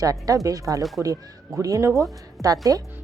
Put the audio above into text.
জারটা বেশ ভালো করে ঘুরিয়ে নেবো, তাতে।